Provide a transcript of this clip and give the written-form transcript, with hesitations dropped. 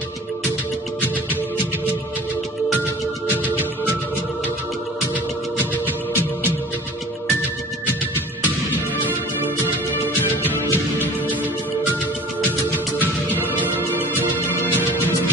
(no speech)